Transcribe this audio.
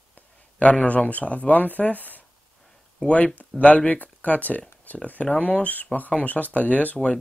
Y ahora nos vamos a Advanced, Wipe Dalvik Cache. Seleccionamos, bajamos hasta Yes, Wipe.